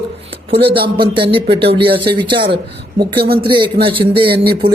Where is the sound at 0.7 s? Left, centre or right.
Right.